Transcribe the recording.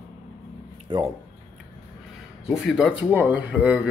Ja, so viel dazu. Wir